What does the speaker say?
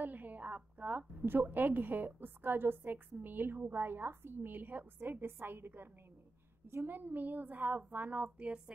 है आपका जो एग है उसका जो सेक्स मेल होगा या फीमेल है उसे डिसाइड करने में। Human males have one of their